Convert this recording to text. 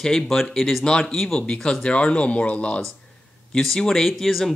But it is not evil because there are no moral laws. You see what atheism